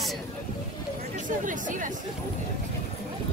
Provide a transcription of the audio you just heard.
Es agresiva.